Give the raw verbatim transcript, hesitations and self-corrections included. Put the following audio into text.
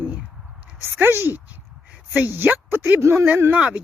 Скажіть, це як потрібно ненавидіти?